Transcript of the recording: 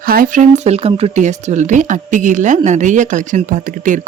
Hi friends, welcome to TS Jewellery. அட்டிகையில் நிறைய collection பார்த்துக்கிட்டே இருக்கோம்.